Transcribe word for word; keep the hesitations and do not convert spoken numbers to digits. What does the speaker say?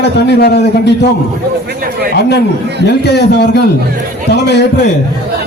தண்ணீர் வராதை கண்டித்தும் அண்ணன் L K S அவர்கள் தலைமையேற்று.